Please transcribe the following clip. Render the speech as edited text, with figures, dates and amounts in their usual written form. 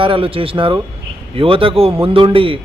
కార్యాలు చేసినారు. యువతకు ముందుండి.